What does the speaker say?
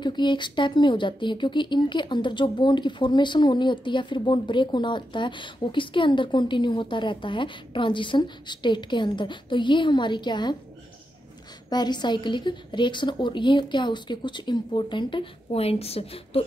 क्योंकि एक स्टेप में हो जाती है, क्योंकि इनके अंदर जो बॉन्ड की फॉर्मेशन होनी होती है या फिर बॉन्ड ब्रेक होना होता है वो किसके अंदर कंटिन्यू होता रहता है, ट्रांजिशन स्टेट के अंदर। तो ये हमारी क्या है, पेरिसाइक्लिक रिएक्शन, और ये क्या उसके कुछ इंपॉर्टेंट पॉइंट्स। तो